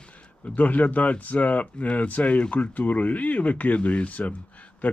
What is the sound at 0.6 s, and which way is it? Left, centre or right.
Speech, left.